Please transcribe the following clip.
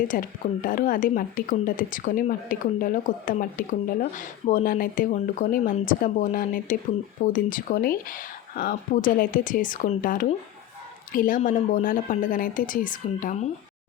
జరుపుకుంటారు. అది మట్టి కుండ తెచ్చుకొని మట్టి కుండలో, కొత్త మట్టి కుండలో బోనాన్ని అయితే వండుకొని మంచిగా బోనాన్ని అయితే పూజించుకొని పూజలు అయితే చేసుకుంటారు. ఇలా మనం బోనాల పండుగనైతే చేసుకుంటాము.